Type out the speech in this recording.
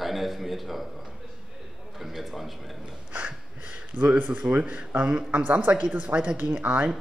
Kein Elfmeter, aber können wir jetzt auch nicht mehr ändern. So ist es wohl. Am Samstag geht es weiter gegen Aalen.